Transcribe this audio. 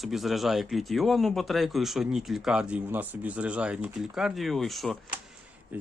Собі заряджає літій-іонну батарейку, якщо нікель кадмій, вона собі заряджає нікель кадмію, якщо.